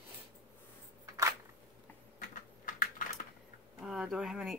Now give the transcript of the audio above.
Do I have any